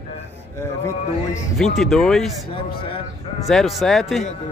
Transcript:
22 22 07 07.